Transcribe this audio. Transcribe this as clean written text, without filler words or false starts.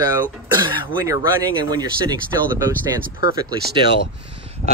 So when you're running and when you're sitting still, the boat stands perfectly still.